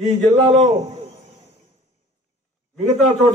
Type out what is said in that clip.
ఈ జిల్లాలో మిగతా చోట్ల.